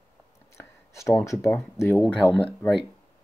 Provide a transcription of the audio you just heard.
Stormtrooper, the old helmet, right.